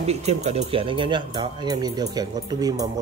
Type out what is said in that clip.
Bị thêm cả điều khiển anh em nhé. Đó, anh em nhìn điều khiển của Tobii M1.